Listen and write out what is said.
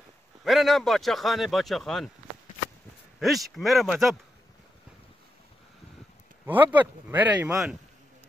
मेरा नाम बादशाह खान है, बादशाह खान। इश्क मेरा मजहब, मोहब्बत मेरा ईमान।